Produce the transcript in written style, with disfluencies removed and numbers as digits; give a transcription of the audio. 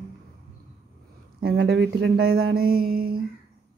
ഞങ്ങളുടെ വീട്ടിലുണ്ടായതാണേ.